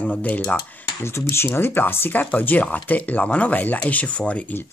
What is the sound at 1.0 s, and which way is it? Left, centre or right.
Speech, left.